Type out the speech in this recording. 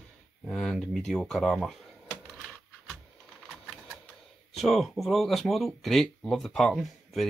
And mediocre armour. So overall, this model, great, love the pattern, very